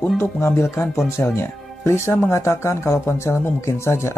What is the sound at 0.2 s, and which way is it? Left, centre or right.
Speech, left.